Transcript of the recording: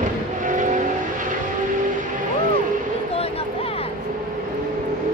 Woo! He's going up fast.